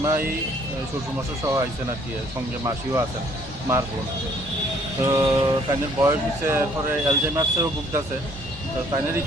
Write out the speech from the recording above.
এই শ্বশুরমশাই সহ আইছেন আর কি, সঙ্গে মাসিও আছেন, মার বোন। তো তাইনের বয়স হচ্ছে, এরপরে অ্যালজাইমার্সেও ভুগতেছে। তো তাইনের।